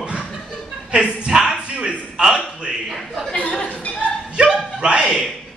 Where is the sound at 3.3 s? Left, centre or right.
Left.